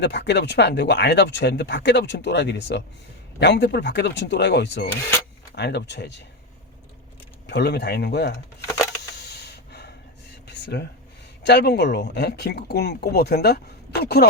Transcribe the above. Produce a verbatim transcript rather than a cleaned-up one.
근데 밖에다 붙이면 안 되고 안에다 붙여야 되는데 밖에다 붙이는 또라이들이 있어. 양문 테이프를 밖에다 붙이는 또라이가 어딨어. 안에다 붙여야지. 별놈이 다 있는 거야. 피스를 짧은 걸로, 예? 긴 거 꼽으면 어떻게 된다? 뚫고.